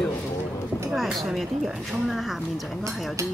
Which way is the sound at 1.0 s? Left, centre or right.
Centre.